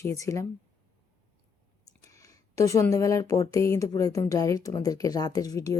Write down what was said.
বসিয়েছিলাম। তো সন্ধ্যেবেলার পর থেকে কিন্তু পুরো একদম ডাইরেক্ট তোমাদেরকে রাতের ভিডিও।